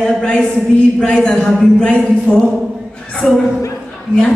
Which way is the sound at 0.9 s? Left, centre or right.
Centre.